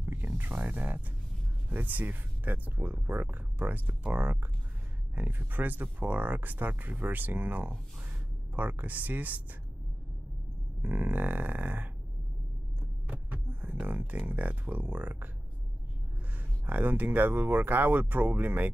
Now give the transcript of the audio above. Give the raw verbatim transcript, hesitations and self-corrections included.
We can try that. Let's see if that will work. Press the park, and if you press the park, start reversing. No. Park assist. Nah, I don't think that will work. I don't think that will work. I will probably make